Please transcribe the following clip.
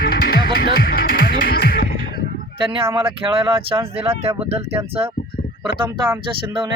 त्याबद्दल आणि त्यांनी आम्हाला खेळायला चान्स दिला, त्याबद्दल त्यांचं प्रथमतः आमच्या शिंदवणे.